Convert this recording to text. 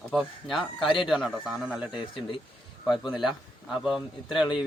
അപ്പം ഞാൻ കാര്യമായിട്ട് പറഞ്ഞ കേട്ടോ, സാധനം നല്ല ടേസ്റ്റ് ഉണ്ട്, കുഴപ്പമൊന്നുമില്ല. അപ്പം ഇത്രയുള്ള ഈ.